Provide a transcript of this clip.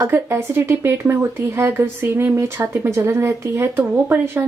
अगर एसिडिटी पेट में होती है, अगर सीने में छाती में जलन रहती है तो वो परेशानी।